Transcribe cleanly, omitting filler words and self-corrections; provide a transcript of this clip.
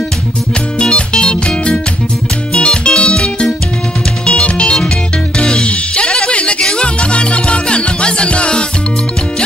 Chana kwina kiwonga bana mboka na ngwazando.